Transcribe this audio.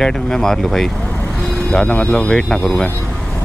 में मैं मार लूँ भाई, ज़्यादा मतलब वेट ना करूँ मैं।